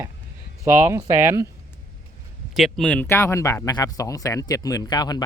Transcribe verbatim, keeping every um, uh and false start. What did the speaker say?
สองแสน เจ็ดหมื่นเก้าพันบาทนะครับสองแสนเจ็ดหมื่นเก้าพันบาท.